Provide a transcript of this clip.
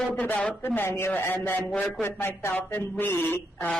develop the menu and then work with myself and Lee.